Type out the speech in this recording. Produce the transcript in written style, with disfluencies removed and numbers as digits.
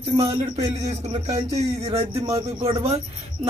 మా అల్లుడు పెళ్లి చేసుకున్న కంచి ఇది రద్ది మాకు గొడవ.